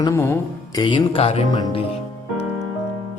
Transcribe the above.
మనము ఏయిన్ కార్యమండి.